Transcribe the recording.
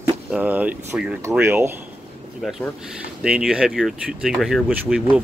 For your grill, your back door. Then you have your two things right here, which we will